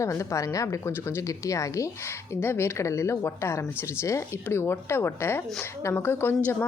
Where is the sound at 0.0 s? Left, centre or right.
Left.